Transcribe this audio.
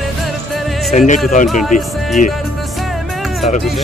संजय 2020, ये सारा कुछ है।